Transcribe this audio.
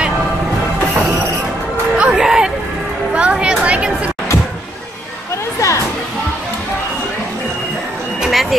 Oh, good. Well, hit like and subscribe. What is that? Hey, Matthew.